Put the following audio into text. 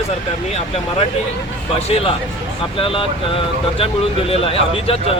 सरकारने आपल्या मराठी भाषेला आपल्याला दर्जा मिळवून दिलेला आहे. अभिजात.